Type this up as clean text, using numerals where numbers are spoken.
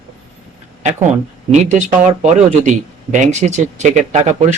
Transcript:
এখন নির্দেশ পাওয়ার পরেও যদি ব্যাংক সে চেকের টাকা পরিশোধ